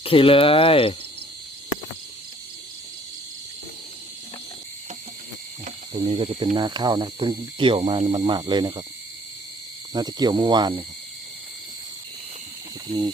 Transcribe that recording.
เคเลย ตรงนี้ก็จะเป็นนาข้าวนะเพิ่งเกี่ยวมามันหมาดๆเลยนะครับ น่าจะเกี่ยวเมื่อวานนะครับ จะมี